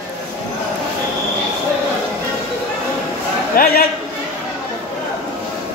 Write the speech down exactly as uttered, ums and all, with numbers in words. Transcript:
এই এই।